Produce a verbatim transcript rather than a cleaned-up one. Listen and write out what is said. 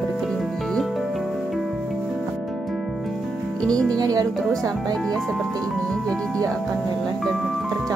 Bergerindih. Ini intinya diaduk terus sampai dia seperti ini, jadi dia akan leleh dan tercampur.